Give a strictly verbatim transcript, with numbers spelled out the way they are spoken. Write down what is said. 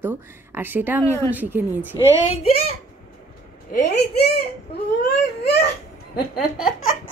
আর সেটা আমি এখন শিখে নিয়েছি। এই যে এই যে।